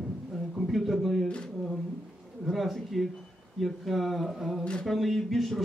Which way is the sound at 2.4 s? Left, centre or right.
Centre.